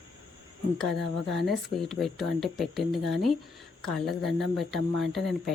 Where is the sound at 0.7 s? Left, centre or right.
Centre.